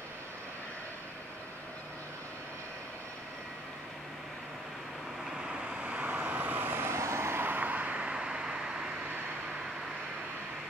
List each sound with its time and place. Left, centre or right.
5.7 s vehicle: right
6.9 s vehicle: right
7.4 s vehicle: right; by 8.8 s centre